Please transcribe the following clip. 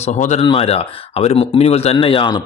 സഹോദരന്മാരാ, അവർ മുഅ്മിനുകൾ തന്നെയാണ്.